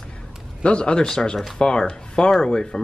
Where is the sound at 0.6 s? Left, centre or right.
Left.